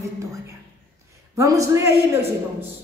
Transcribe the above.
Vitória. Vamos ler aí, meus irmãos.